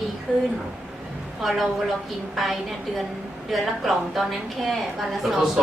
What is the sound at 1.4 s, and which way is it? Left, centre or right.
A woman's voice, centre.